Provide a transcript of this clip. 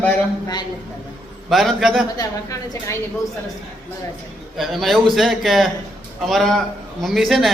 બહાર? બહાર નથી ખાધા. બહાર નથી ખાધા? બધા વખાણે છે કે અહીંની બહુ સરસ મળે છે. એમાં એવું છે કે અમારા મમ્મી છે ને.